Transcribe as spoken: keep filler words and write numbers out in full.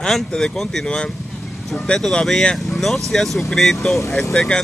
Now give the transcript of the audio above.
Antes de continuar, si usted todavía no se ha suscrito a este canal,